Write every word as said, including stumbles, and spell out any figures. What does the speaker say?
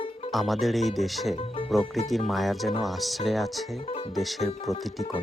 আমাদের এই দেশে প্রকৃতির মায়া যেন আশ্রয় আছে দেশের প্রতিটি কোণে।